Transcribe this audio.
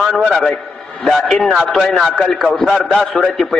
ورغی، دا ان اعطیناک الکوثر دا سورت په.